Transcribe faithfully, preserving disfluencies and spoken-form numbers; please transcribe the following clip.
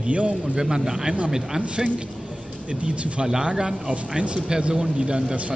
Und wenn man da einmal mit anfängt, die zu verlagern auf Einzelpersonen, die dann das